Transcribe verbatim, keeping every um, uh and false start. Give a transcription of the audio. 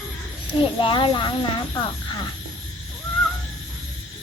เสร็จแล้วล้างน้ำออกค่ะ